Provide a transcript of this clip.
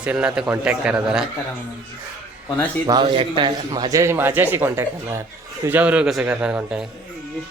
असेल ना तर कॉन्टॅक्ट करा जरा. करा म्हणून. कोणाशी? भाऊ एकटा माझ्याशी कॉन्टॅक्ट करणार, तुझ्याबरोबर कसं करणार कॉन्टॅक्ट?